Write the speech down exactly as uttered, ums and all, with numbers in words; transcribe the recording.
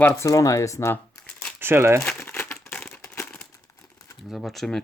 Barcelona jest na czele. Zobaczymy.